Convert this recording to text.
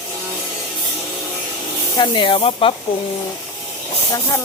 คันนี้เอามาปรับปรุง ทั้งคัน